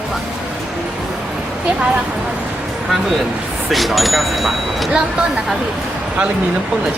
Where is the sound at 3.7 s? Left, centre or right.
Centre.